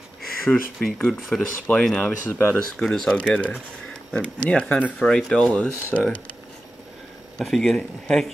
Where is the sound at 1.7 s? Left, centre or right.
Left.